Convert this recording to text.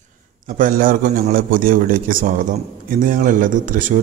അപ്പോൾ എല്ലാവർക്കും ഞങ്ങളെ പുതിയ വീഡിയോയ്ക്ക് സ്വാഗതം. ഇന്ന് ഞങ്ങളുള്ളത് തൃശ്ശൂർ.